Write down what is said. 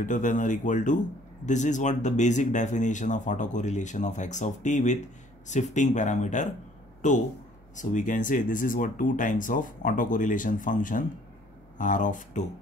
Greater than or equal to, this is what the basic definition of autocorrelation of x of t with shifting parameter tau. So we can say this is what 2 times of autocorrelation function r of tau.